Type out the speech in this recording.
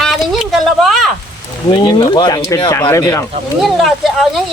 ได้ยินกันแล้วบ่ ได้ยินแล้ว จังเป็นจังเลยพี่น้อง ได้ยินเราจะเอาหยัง